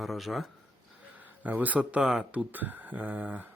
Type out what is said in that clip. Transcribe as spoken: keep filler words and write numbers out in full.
Гаража. Е, Висота тут е,